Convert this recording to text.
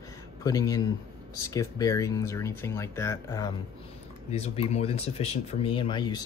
putting in skiff bearings or anything like that. These will be more than sufficient for me and my use.